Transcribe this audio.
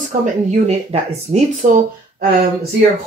Komt in juni, dat is niet zo zeer.